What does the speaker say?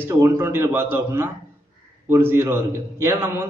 Next 120யில் பார்த்தோம் அப்படின்னா ஒரு 0 இருக்குது. ஏன்னா நம்ம வந்து